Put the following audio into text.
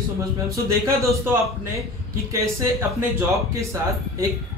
So much, ma'am. So देखा दोस्तों आपने कि कैसे अपने जॉब के साथ एक।